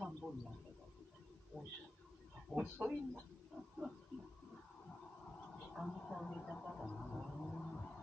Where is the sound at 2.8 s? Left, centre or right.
Right.